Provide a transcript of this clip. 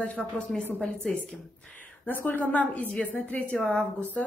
Задать вопрос местным полицейским. Насколько нам известно, 3 августа.